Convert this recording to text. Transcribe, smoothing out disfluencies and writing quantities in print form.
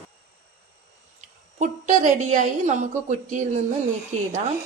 പുട്ട് റെഡിയായി. നമുക്ക് കുറ്റിയിൽ നിന്ന് നീക്കിയിടാം.